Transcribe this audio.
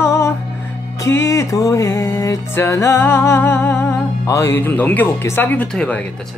기도했잖아. 아, 이거 좀 넘겨볼게. 사비부터 해봐야겠다.